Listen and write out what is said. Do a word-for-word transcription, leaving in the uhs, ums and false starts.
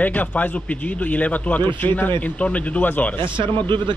Pega, faz o pedido e leva a tua cortina em torno de duas horas. Essa era uma dúvida.